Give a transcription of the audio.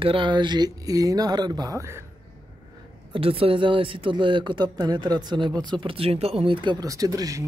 Garáži i na hradbách. A docela mě zajímá, jestli tohle je jako ta penetrace nebo co, protože jim ta omítka prostě drží.